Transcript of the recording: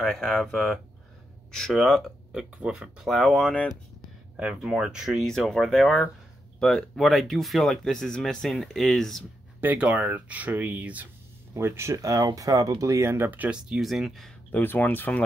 I have a truck with a plow on it. I have more trees over there. But what I do feel like this is missing is bigger trees, which I'll probably end up just using those ones from